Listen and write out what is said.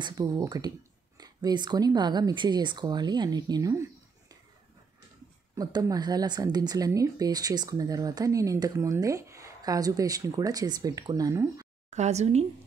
పువ్వు ఒకటి వేసుకొని బాగా మిక్సీ చేసుకోవాలి అన్నిటి. నేను మొత్తం మసాలా దినుసులన్నీ పేస్ట్ చేసుకున్న తర్వాత నేను ఇంతకు ముందే కాజు పేస్ట్ని కూడా చేసి పెట్టుకున్నాను. కాజుని.